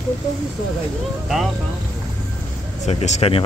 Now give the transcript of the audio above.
Será que esse carinha